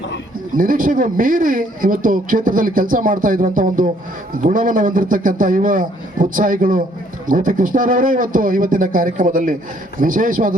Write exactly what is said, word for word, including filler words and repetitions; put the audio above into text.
ನಿರೀಕ್ಷೆಗೂ ಮೀರಿ ಇವತ್ತು ಕ್ಷೇತ್ರದಲ್ಲಿ ಕೆಲಸ ಮಾಡ್ತಾ ಇದ್ರಂತ ಒಂದು ಗುಣವನ್ನು ಹೊಂದಿರತಕ್ಕಂಥ ಯುವ ಉತ್ಸಾಹಿಗಳು ಗೋಪಿಕೃಷ್ಣರವರೇ ಇವತ್ತು ಇವತ್ತಿನ ಕಾರ್ಯಕ್ರಮದಲ್ಲಿ ವಿಶೇಷವಾದ.